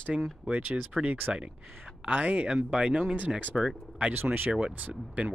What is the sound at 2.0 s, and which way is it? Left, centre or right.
Speech, right.